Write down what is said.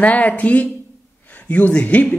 يذهبن.